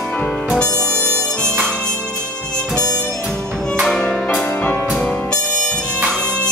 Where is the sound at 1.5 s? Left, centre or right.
Right.